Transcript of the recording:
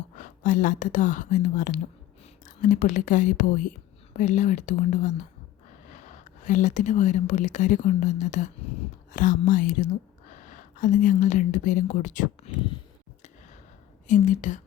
വല്ലാത്ത ദാഹമെന്ന് പറഞ്ഞു. അങ്ങനെ പുള്ളിക്കാരി പോയി വെള്ളം എടുത്തുകൊണ്ട് വന്നു. വെള്ളത്തിന് പകരം പുള്ളിക്കാരി കൊണ്ടുവന്നത് റമ്മായിരുന്നു. അത് ഞങ്ങൾ രണ്ടുപേരും കുടിച്ചു. എന്നിട്ട്.